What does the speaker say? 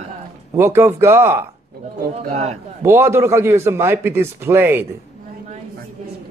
Work of God. Work of God. 뭐 하도록 하기 위해서 might be displayed.